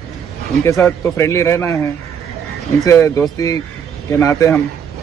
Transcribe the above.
उनके साथ तो फ्रेंडली रहना है, उनसे दोस्ती के नाते हम।